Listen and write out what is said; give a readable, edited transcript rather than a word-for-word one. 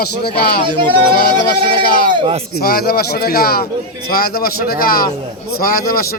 500 টাকা, 6500 টাকা, 6500 টাকা, 6500 টাকা, 6500।